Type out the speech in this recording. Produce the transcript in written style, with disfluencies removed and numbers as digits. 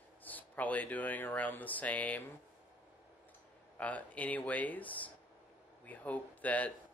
It's probably doing around the same. Anyways, we hope that